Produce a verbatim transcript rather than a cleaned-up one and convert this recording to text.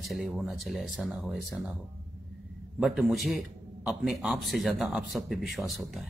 चले, वो ना चले, ऐसा ना हो, ऐसा ना हो। बट मुझे अपने आप से ज़्यादा आप सब पे विश्वास होता है।